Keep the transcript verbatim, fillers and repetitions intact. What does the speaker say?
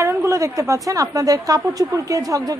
আয়রনগুলো দেখতে পাচ্ছেন, আপনাদের কাপড় চোপড়কে ঝকঝকে।